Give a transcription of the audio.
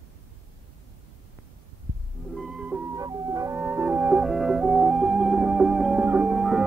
(no speech)